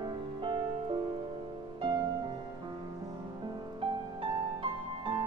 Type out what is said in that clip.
(no speech)